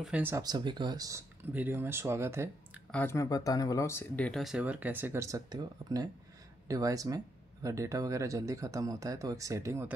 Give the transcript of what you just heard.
Friends, आप सभी का इस वीडियो में स्वागत है। आज मैं बताने वाला हूँ डेटा सेवर कैसे कर सकते हो अपने डिवाइस में। अगर डेटा वगैरह जल्दी ख़त्म होता है तो एक सेटिंग होता है।